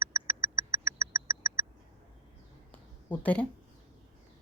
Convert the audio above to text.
ഉത്തരം.